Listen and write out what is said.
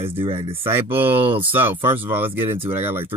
Durag Disciples. So, first of all, let's get into it. I got like